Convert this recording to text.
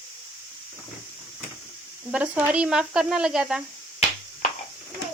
बरं, सॉरी, माफ करणार लगे आता.